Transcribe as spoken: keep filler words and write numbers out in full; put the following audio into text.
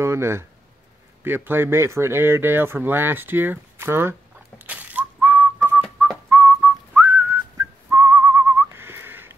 Gonna be a playmate for an Airedale from last year, huh?